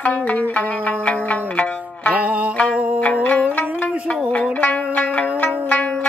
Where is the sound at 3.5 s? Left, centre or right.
Left.